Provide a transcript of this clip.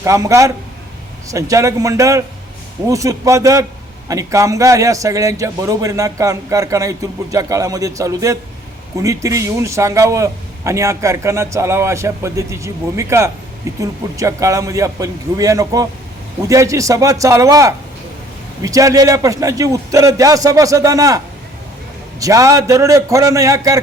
कामगार, संचालक मंडळ, ऊस उत्पादक आणि कामगार ह्या सगळ्यांच्या बरोबरीनं कारखाना इथून पुढच्या काळामध्ये चालू देत. कुणीतरी येऊन सांगावं आणि हा कारखाना चालावा अशा पद्धतीची भूमिका इथून पुढच्या काळामध्ये आपण घेऊया नको. उद्याची सभा चालवा, विचारलेल्या प्रश्नाची उत्तरं द्या सभासदांना. ज्या दरोडेखोरांना ह्या.